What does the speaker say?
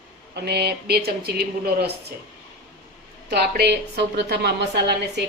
અને 2 ચમચી લીંબુનો રસ છે. તો આપણે સૌપ્રથમ આ મસાલાને શેક.